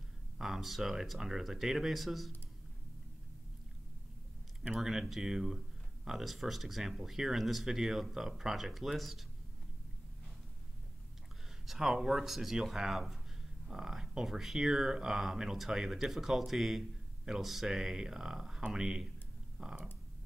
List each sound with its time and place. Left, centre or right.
0.4 s speech: centre
4.7 s speech: centre
11.6 s speech: centre